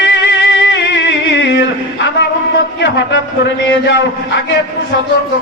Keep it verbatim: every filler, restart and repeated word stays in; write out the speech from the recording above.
আমার উম্মতকে হঠাৎ করে নিয়ে যাও, আগে একটু সতর্ক।